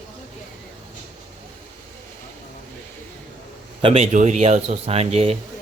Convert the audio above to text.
તમે જોઈ રહ્યા છો સાંજે.